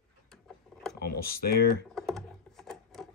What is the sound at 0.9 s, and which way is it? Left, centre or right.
Speech, left.